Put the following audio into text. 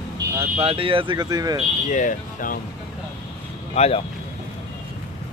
आज पार्टी है ऐसी खुशी में। ये शाम आ जाओ।